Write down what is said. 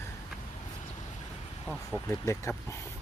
โอ้โฟกเล็กๆครับ